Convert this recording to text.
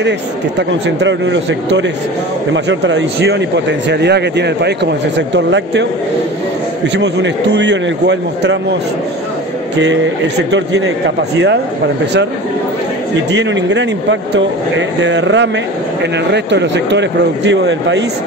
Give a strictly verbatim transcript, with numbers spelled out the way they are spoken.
Que está concentrado en uno de los sectores de mayor tradición y potencialidad que tiene el país, como es el sector lácteo. Hicimos un estudio en el cual mostramos que el sector tiene capacidad, para empezar, y tiene un gran impacto de derrame en el resto de los sectores productivos del país.